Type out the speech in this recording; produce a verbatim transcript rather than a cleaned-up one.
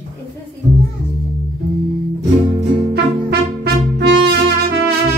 Es así.